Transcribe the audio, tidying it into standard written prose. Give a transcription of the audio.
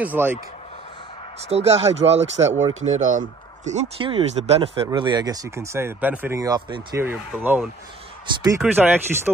Is like, still got hydraulics that work in it. The interior is the benefit, really, I guess you can say, benefiting off the interior alone. Speakers are actually still